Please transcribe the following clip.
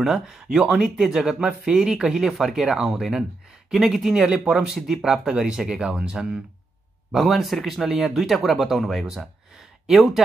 यो अनित्य जगतमा फेरि कहिले फर्केर आउँदैनन्, किनकि तिनीहरूले परम सिद्धि प्राप्त गरिसकेका हुन्छन्। भगवान श्रीकृष्णले यहाँ दुईटा कुरा बताउनु भएको छ। एउटा।